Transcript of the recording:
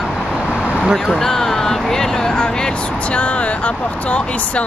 Et on a un réel soutien important et sain.